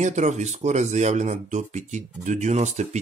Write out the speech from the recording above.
и скорость заявлена до 95.